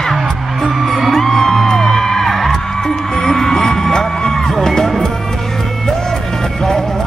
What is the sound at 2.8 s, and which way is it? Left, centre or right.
Music, centre.